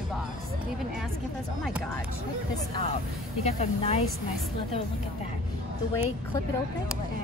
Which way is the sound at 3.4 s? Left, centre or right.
Centre.